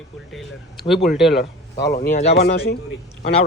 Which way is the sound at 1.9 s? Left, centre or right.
Left.